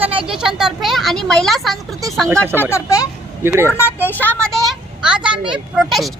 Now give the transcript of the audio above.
Organisation तर्फे आणि महिला सांस्कृतिक संघटनातर्फे इकडे या. पूर्ण देशामध्ये आज आम्ही प्रोटेस्ट.